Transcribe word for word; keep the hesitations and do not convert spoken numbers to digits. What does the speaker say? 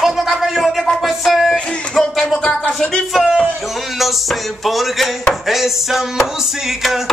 Mwen ka fè yo dékonprésé. Longtemps mwen ka kaché difé. Yo no sé por qué esa música.